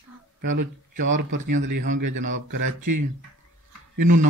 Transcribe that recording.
پہلوں چار پرچیاں تے لکھاں گے جناب کراچی۔ ایہنوں۔